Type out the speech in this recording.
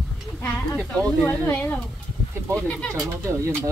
Thế bố thì chờ lâu thế ở yên đó.